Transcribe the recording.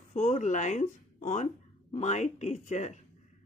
Four lines on my teacher.